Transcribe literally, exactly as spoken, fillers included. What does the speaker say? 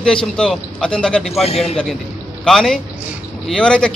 ఉద్దేశంతో అతని దగ్గర డిపాజిట్ చేయడం జరిగింది. కానీ ఎవరైతే